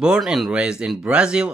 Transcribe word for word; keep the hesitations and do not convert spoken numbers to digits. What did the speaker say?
Born and raised in Brazil,